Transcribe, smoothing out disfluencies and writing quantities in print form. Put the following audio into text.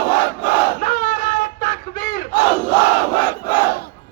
নারায়ে তাকবীর।